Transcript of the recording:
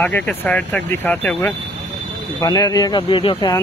आगे के साइड तक दिखाते हुए बने रहिएगा वीडियो के।